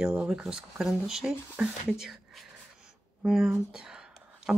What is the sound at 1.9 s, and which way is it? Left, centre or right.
Whispering, centre.